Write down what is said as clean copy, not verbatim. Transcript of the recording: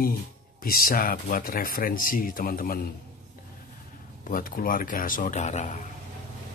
Bisa buat referensi teman-teman, buat keluarga saudara.